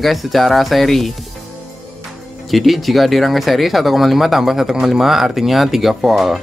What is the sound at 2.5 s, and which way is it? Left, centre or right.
Speech, centre.